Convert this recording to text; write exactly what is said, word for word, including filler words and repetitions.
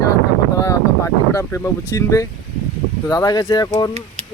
যারা থাকো তারা হয়তো পার্টি ম্যাডাম প্রেমবাবু চিনবে। তো দাদা গেছে এখন।